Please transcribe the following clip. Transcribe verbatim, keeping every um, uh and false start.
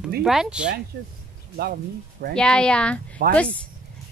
Leaves, Branch? Branches, a lot of leaves, branches. Yeah, yeah. Vines. Because